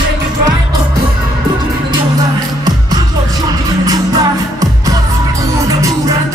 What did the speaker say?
Make it right. 움직이는 용사, 끝없이 움직이는 두발. 머릿속에 우울과 불안.